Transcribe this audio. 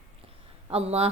അള്ളാഹു.